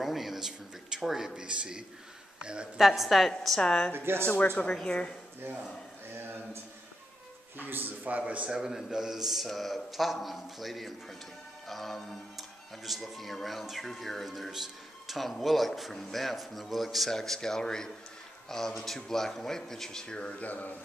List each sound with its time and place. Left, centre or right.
0.0 s a man's voice: centre
1.4 s a man's voice: right
2.8 s speech: centre
3.6 s speech: centre
3.9 s speech: right
4.6 s speech: centre
6.1 s a sound: right
7.5 s speech: right
8.5 s speech: centre
20.4 s mantra: left